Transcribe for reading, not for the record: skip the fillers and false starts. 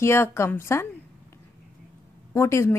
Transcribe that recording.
Here comes an what is